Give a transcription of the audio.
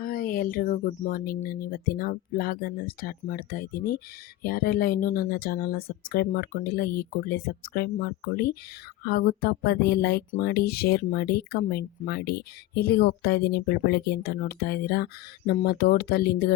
Hi ಎಲ್ರಿಗೂ good morning. ನಾನು ಇವತ್ತಿನ ವ್ಲಾಗನ್ನು ಸ್ಟಾರ್ಟ್ ಮಾಡ್ತಾ ಇದ್ದೀನಿ. ಯಾರೆಲ್ಲ ಇನ್ನೂ ನನ್ನ ಚಾನಲ್ನ ಸಬ್ಸ್ಕ್ರೈಬ್ ಮಾಡ್ಕೊಂಡಿಲ್ಲ, ಈ ಕೂಡಲೇ ಸಬ್ಸ್ಕ್ರೈಬ್ ಮಾಡ್ಕೊಳ್ಳಿ. ಹಾಗೂ ತಪ್ಪದೇ ಲೈಕ್ ಮಾಡಿ, ಶೇರ್ ಮಾಡಿ, ಕಮೆಂಟ್ ಮಾಡಿ. ಎಲ್ಲಿಗೆ ಹೋಗ್ತಾ ಇದ್ದೀನಿ ಬೆಳಗ್ಗೆ ಅಂತ ನೋಡ್ತಾ ಇದ್ದೀರಾ? ನಮ್ಮ ತೋಟದಲ್ಲಿ ಹಿಂದ್ಗಡೆ.